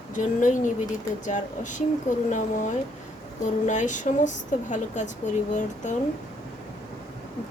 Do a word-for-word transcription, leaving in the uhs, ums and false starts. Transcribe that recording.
জন্যই নিবেদিত, যার অসীম করুণাময় করুণায় সমস্ত ভালো কাজ পরিবর্তন।